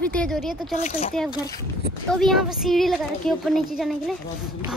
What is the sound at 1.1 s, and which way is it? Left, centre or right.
A child's voice, centre.